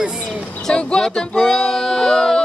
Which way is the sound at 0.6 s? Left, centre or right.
Centre.